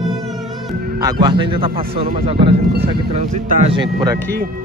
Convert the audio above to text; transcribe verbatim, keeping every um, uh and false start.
A guarda ainda tá passando, mas agora a gente consegue transitar, gente, por aqui.